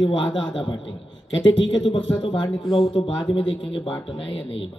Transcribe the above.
वो आधा आधा बांटेंगे। कहते ठीक है तू बक्सा तो बाहर निकलवा, वो तो बाद में देखेंगे बांटना है या नहीं।